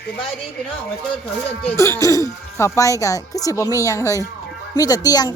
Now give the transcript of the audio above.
สบายดีพี่น้อง ว่าเจิญเข้าเฮือนเจ๊จ้า เข้าไปก็คือสิบ่มีหยังเฮ้ย มีแต่เตียง